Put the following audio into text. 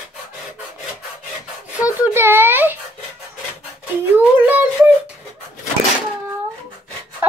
So today, you learning about.